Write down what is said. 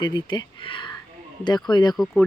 দিতে। দেখো, এই দেখো।